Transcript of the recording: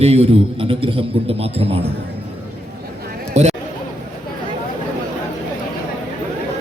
ഒരു അനുഗ്രഹം കൊണ്ട് മാത്രമാണ്.